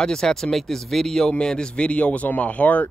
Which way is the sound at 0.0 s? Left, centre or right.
Centre.